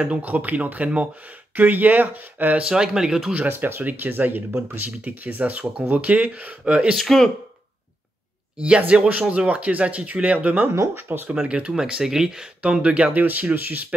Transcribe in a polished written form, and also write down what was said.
A donc repris l'entraînement que hier. C'est vrai que malgré tout, je reste persuadé que Chiesa, il y a de bonnes possibilités que Chiesa soit convoqué. Est-ce que il y a zéro chance de voir Chiesa titulaire demain? Non, je pense que malgré tout, Max Allegri tente de garder aussi le suspense.